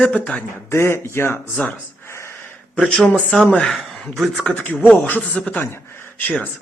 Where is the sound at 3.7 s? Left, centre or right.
Centre.